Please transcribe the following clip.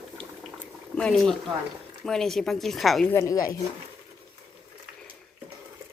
เมื่อนี้ ก่อน เมื่อนี้สิมากินข้าวอยู่เฮือนเอื้อยเนาะ